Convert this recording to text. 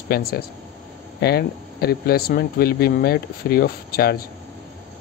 Expenses and replacement will be made free of charge.